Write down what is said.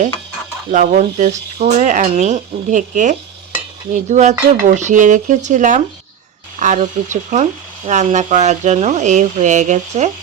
লবণ টেস্ট করে আমি ঢেকে মৃদু আঁচে বসিয়ে রেখেছিলাম আরও কিছুক্ষণ রান্না করার জন্য। এই হয়ে গেছে।